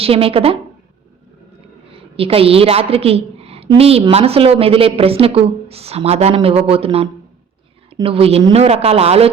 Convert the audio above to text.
విషయమే కదా. ఇక ఈ రాత్రికి నీ మనసులో మెదిలే ప్రశ్నకు సమాధానం ఇవ్వబోతున్నాను. నువ్వు ఎన్నో రకాల